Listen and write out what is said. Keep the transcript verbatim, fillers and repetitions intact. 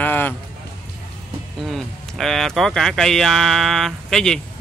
À, ừ, à, có cả cây à, cái gì?